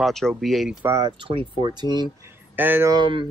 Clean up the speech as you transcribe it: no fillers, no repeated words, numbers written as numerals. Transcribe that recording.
Quattro B85 2014. And